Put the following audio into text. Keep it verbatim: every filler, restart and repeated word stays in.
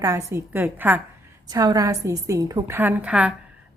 ราศีเกิดค่ะ ชาวราศีสิงห์ทุกท่านค่ะ